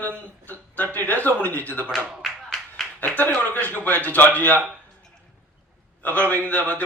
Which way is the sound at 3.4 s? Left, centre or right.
Left.